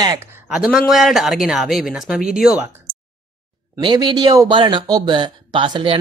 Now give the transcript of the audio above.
අද මං ඔයාලට අරගෙන ආවේ වෙනස්ම වීඩියෝවක්. මේ වීඩියෝව බලන ඔබ පාසලට යන.